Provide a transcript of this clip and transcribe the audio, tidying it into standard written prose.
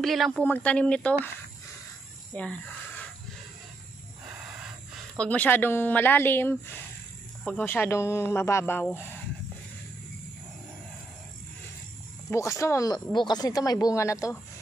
Simple lang po magtanim nito. Yan. Huwag masyadong malalim. Huwag masyadong mababaw. Bukas nito may bunga na to.